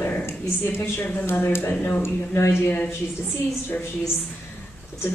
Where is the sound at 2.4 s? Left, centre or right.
Left.